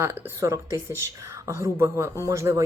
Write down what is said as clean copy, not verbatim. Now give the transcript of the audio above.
40 тисяч грубого, можливо.